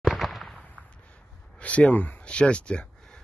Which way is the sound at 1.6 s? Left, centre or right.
Left.